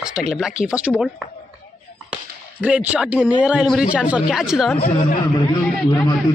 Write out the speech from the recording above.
ஸ்ட்ரைக்கில் Blackie. First ball, great ஷாட்டுங்க. நேராக எழும்பி chance for catch தான்.